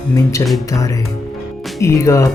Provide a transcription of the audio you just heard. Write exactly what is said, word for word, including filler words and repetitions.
ಮಿಂಚಲಿದ್ದಾರೆ. ಈಗ.